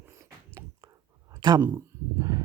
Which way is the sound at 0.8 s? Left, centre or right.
Right.